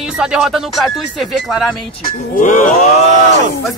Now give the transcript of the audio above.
Sua derrota no cartoon e cê vê claramente. Mas